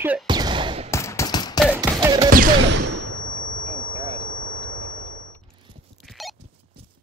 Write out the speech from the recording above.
Shit. Hey, I got in front. Oh, God.